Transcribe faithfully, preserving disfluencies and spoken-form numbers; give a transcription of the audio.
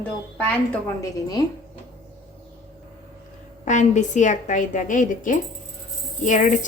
ಒಂದು ಪ್ಯಾನ್ ತೊಗೊಂಡಿದ್ದೀನಿ. ಪ್ಯಾನ್ ಬಿಸಿ ಆಗ್ತಾ ಇದ್ದಾಗೆ ಇದಕ್ಕೆ ಎರಡು.